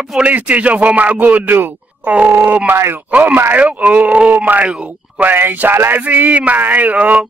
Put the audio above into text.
Police station for Magodo. Oh my, oh my, oh my, oh. When shall I see my home?